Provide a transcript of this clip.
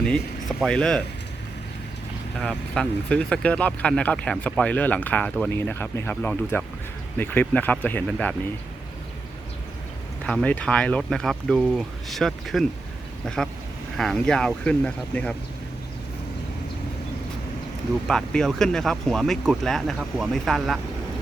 นี้สปอยเลอร์ นะครับสั่งซื้อสเกิร์ตรอบคันนะครับ แถมสปอยเลอร์หลังคาตัวนี้นะครับนี่ครับลองดูจากในคลิปนะครับ จะเห็นเป็นแบบนี้ ทำให้ท้ายรถนะครับ ดูเชิดขึ้น นะครับ หางยาวขึ้นนะครับนี่ครับ ดูปาดเปรียวขึ้นนะครับ หัวไม่กุดแล้วนะครับ หัวไม่สั้นละ